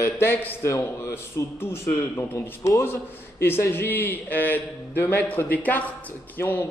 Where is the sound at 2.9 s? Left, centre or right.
Left.